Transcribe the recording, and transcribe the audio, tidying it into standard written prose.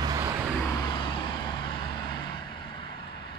(no speech)